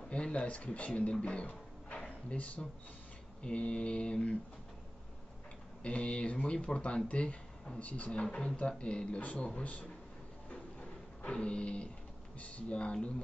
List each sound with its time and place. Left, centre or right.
0.1 s speech: left
1.2 s music: left
2.0 s speech: left
5.8 s speech: left
10.5 s music: centre
12.4 s speech: left